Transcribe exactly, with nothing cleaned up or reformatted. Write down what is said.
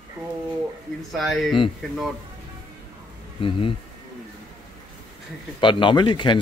Go inside Hmm. cannot. Mhm. But normally can.